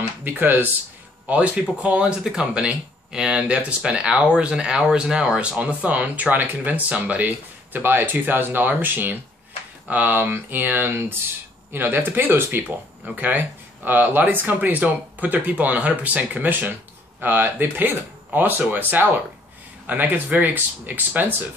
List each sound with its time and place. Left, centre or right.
0.2 s speech: right
1.2 s speech: right